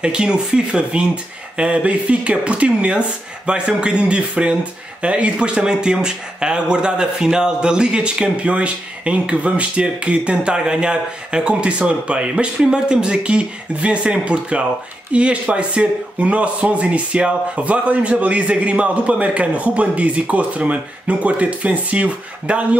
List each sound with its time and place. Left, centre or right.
0.0 s speech: centre